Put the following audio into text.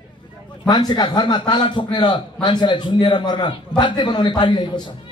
मान्छेका घरमा ताला ठोक्ने र मान्छेलाई झुन्डिएर मर्न बाध्य बनाउने पारिरहेको छ।